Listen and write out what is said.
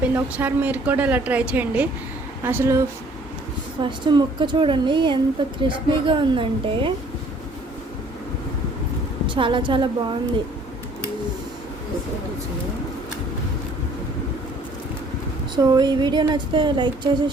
ఒకసారి మీరు కూడా ఇలా ట్రై చేయండి. అసలు ఫస్ట్ ముక్క చూడండి ఎంత క్రిస్పీగా ఉందంటే చాలా చాలా బాగుంది. సో ఈ వీడియో నచ్చితే లైక్ చేసి.